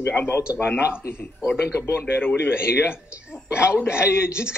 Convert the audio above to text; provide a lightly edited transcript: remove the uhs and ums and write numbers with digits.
Fiican baa u taqaanaa, oo dhanka Boondheere weliba xiga. Waxaa u dhexeeya jidka.